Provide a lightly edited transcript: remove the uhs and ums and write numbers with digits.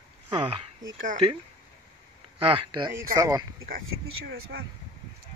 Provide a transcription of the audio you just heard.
Ah, You got. It's that one. You got a signature as well.